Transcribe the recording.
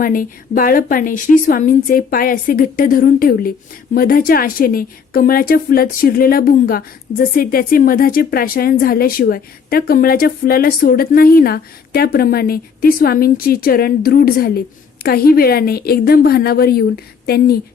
बाळप्पाने श्री स्वामींचे पाय असे घट्ट धरून ठेवले. मधाच्या आशेने कमळाच्या फुलात शिरलेला भुंगा जसे त्याचे मधाचे प्राशायन झाल्याशिवाय त्या कमळाच्या फुलाला सोडत नाही ना, त्याप्रमाणे ते स्वामींची चरण दृढ झाले. काही वेळाने एकदम भानावर येऊन त्यांनी.